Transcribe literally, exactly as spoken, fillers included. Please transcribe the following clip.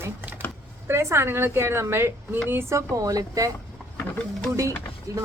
ഇത്രയും സാധനങ്ങളൊക്കെയാണ് നമ്മൾ മിനീസോ പോലത്തെ ഗുഡി.